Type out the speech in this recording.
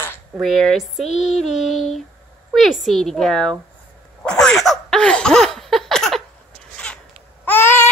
Where's Sadie? Where's Sadie go?